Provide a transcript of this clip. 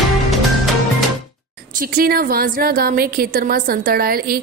ચીખલીના વાંસણા ગામે ખેતરમાં સંતાડાયેલ એક